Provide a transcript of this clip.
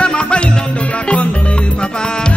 Ma gba ino ndo bra kondo e papa.